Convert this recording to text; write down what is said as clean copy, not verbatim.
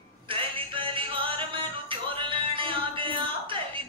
पहली पहली बार मैनू त्योर लेने आ गया, पहली।